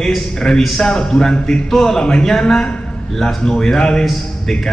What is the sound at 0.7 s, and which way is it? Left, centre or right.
A man's voice, centre.